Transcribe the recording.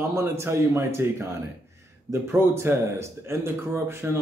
I'm going to tell you my take on it. The protest and the corruption.